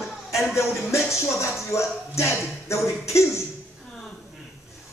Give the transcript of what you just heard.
And they would make sure that you are dead. They would kill you.